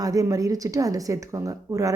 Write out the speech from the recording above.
அதே மாதிரி இரிச்சிட்டு அதில் சேர்த்துக்கோங்க. ஒரு அரை